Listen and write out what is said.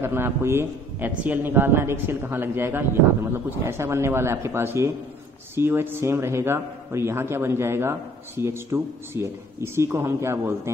करना है आपको, ये HCl निकालना है, HCl कहाँ लग जाएगा, यहाँ पे, मतलब कुछ ऐसा बनने वाला है आपके पास, ये COH same रहेगा और यहाँ क्या बन जाएगा CH2Cl। इसी को हम क्या बोलते हैं?